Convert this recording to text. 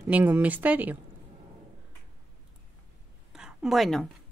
Ningún misterio. Bueno.